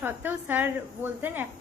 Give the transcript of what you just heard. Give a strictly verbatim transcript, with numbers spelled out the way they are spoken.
সত্ত্বেও স্যার বলতেন।